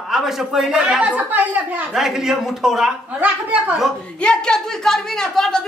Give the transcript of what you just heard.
आबै से पहिले भए आबै से पहिले भए राखि लिअ मुठौरा। राखबे कर। एक के दुई करबी ना तोरा।